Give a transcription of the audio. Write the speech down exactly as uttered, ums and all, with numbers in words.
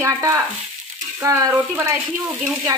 आटा का रोटी बनाई थी, वो गेहूं के।